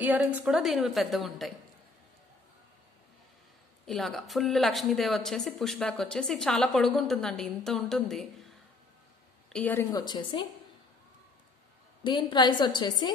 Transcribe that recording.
Ear rings కూడా దీనివి పెద్దగా ఉంటాయి. ఇలాగా ఫుల్ లక్ష్మీదేవి వచ్చేసి పుష్ బ్యాక్ వచ్చేసి చాలా పొడుగుంటుందండి, ఇంత ఉంటుంది ఇయర్ రింగ్ వచ్చేసి. దీని ప్రైస్ వచ్చేసి